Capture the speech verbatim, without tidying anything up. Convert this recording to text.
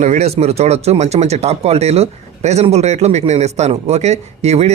Videos మీరు చూడొచ్చు. మంచి మంచి టాప్ క్వాలిటీలు రీజనబుల్ రేట్లో మీకు నేను ఇస్తాను. ఓకే, ఈ వీడియో.